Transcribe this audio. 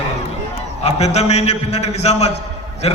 ఆ పెద్దమ్మ ఏం చెప్పిందంటే నిజామాబాద్.